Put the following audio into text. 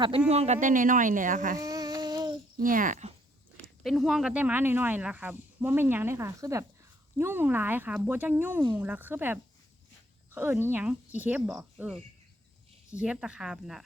เป็นห่วงกันแต่น้อยๆเนี่ยล่ะค่ะ เนี่ย เป็นห่วงกันแต่หมาน้อยๆล่ะค่ะบ่แม่นหยังเด้ค่ะ คือแบบยุ่งหลายค่ะบ่จักยุ่งแล้วคือแบบ เขาเอิ้นอิหยังขี้เข็บบ่เออ ขี้เข็บตะขาบน่ะ